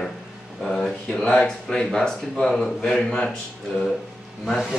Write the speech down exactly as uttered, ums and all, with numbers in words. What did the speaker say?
Uh, he likes play basketball very much. Uh, Mate.